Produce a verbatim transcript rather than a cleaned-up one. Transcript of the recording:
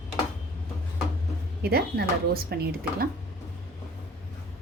இதை நல்லா ரோஸ்ட் பண்ணி எடுத்துக்கலாம்.